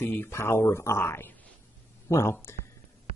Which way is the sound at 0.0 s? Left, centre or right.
Left.